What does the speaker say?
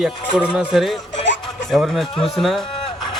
ఎక్కడున్నా సరే, ఎవరైనా చూసినా.